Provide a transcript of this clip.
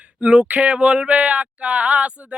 লোকে বলবে আকাশ।